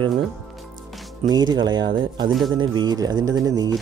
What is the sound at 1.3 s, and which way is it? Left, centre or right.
Speech, centre.